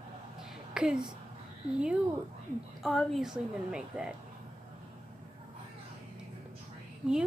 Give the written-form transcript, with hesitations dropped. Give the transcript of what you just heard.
Because you obviously didn't make that. You